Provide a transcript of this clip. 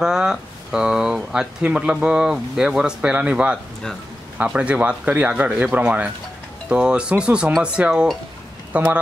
આજથી મતલબ 2 વર્ષ પહેલાંની વાત, આપણે જે વાત કરી આગળ એ પ્રમાણે, તો શું શું સમસ્યાઓ તમારા?